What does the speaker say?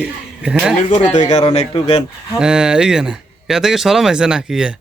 হ্যাঁ। গরু তো এই কারণে একটু গান। হ্যাঁ, এই না, এ থেকে সরম হয়েছে নাকি?